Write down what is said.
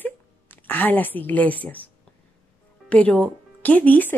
A las iglesias. Pero, ¿qué dice